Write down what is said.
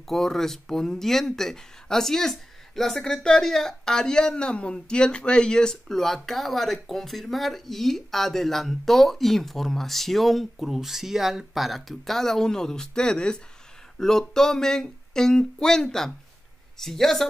Correspondiente. Así es, la secretaria Ariadna Montiel Reyes lo acaba de confirmar y adelantó información crucial para que cada uno de ustedes lo tomen en cuenta. Si ya